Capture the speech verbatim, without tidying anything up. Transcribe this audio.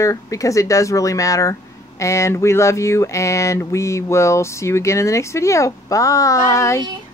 Because it does really matter. And we love you, and we will see you again in the next video. Bye. Bye.